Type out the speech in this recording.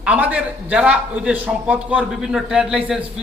আমাদের যারা ওই যে সম্পদ কর, বিভিন্ন ট্রেড লাইসেন্স।